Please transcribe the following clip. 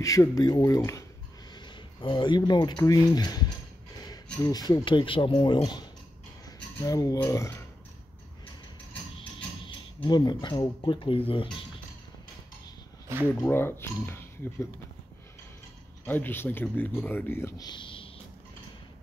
Should be oiled. Even though it's green, it'll still take some oil. That'll limit how quickly the wood rots, and if it, I just think it'd be a good idea.